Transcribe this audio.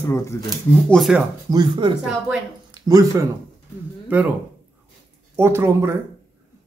Rodríguez. O sea, muy fuerte. O sea, bueno. Muy bueno. Pero otro hombre.